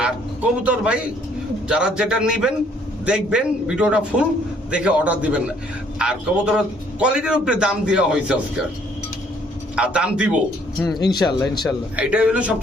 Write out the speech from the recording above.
আর কবুতর ভাই যারা যেটা নিবেন দেখবেন ভিডিওটা ফুল দেখে অর্ডার দিবেন। আর কবুতরের কোয়ালিটির উপরে দাম দেওয়া হয়েছে আজকে, আর দাম দিব। ইনশাল্লাহ ইনশাল্লাহ। এটাই হলো সব।